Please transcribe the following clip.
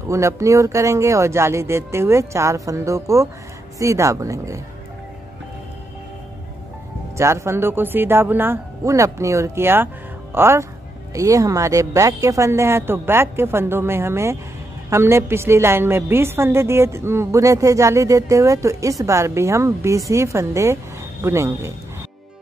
ऊन अपनी ओर करेंगे और जाली देते हुए 4 फंदों को सीधा बुनेंगे। 4 फंदों को सीधा बुना, ऊन अपनी ओर किया और ये हमारे बैक के फंदे हैं। तो बैक के फंदों में हमने पिछली लाइन में 20 फंदे दिए बुने थे जाली देते हुए, तो इस बार भी हम 20 ही फंदे बुनेंगे।